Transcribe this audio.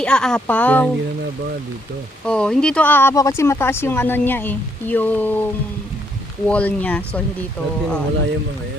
Aapaw. Kaya hindi na nabaha dito. Oh, hindi to aapaw kasi mataas yung ano niya eh, yung wall niya. So hindi to. Dati nung wala yung mga yan.